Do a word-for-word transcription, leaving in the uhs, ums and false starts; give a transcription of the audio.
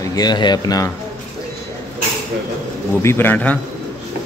यह है अपना गोभी पराठा।